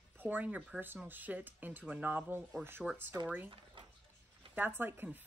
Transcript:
Pouring your personal shit into a novel or short story, that's like